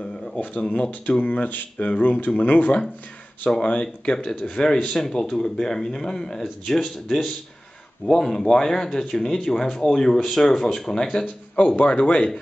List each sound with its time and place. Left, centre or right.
0.7 s speech: left
3.4 s speech: centre
6.4 s speech: centre
8.2 s speech: centre
11.5 s speech: left